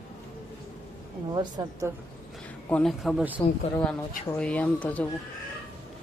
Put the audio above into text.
વરસાદ તો કોને ખબર શું કરવાનો છો એમ તો જવું.